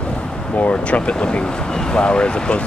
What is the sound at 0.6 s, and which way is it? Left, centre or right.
Speech, left.